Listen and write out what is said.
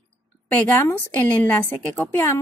Pegamos el enlace que copiamos.